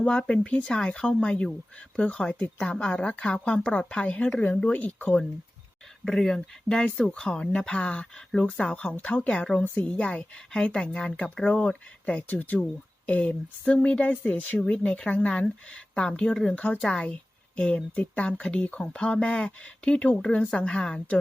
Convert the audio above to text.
ว่าเป็นพี่ชายเข้ามาอยู่ เพื่อคอยติดตามอารักขาความปลอดภัยให้เรืองด้วยอีกคน เรืองได้สู่ขอนภา ลูกสาวของเถ้าแก่โรงสีใหญ่ให้แต่งงานกับโรจน์แต่จู่ๆเอมซึ่งไม่ได้เสียชีวิตในครั้งนั้น ตามที่เรืองเข้าใจ เอมติดตามคดีของพ่อแม่ที่ถูกเรืองสังหารจน